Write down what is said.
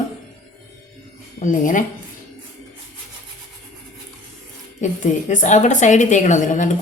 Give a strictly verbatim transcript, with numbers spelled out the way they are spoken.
ഒന്നിങ്ങനെ ഇത് അവിടെ സൈഡിൽ തേക്കണമെന്നില്ല, നല്ല.